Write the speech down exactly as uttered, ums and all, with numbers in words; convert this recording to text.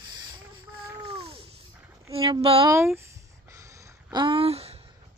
Your bow? Uh.